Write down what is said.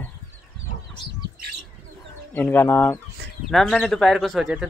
इनका नाम मैंने दोपहर को सोचा था।